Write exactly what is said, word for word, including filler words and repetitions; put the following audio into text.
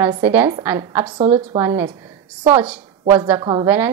Transcendence and absolute oneness. Such was the covenant.